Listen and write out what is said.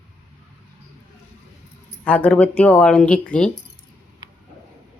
अगरबत्ती ओवाळून घेतली.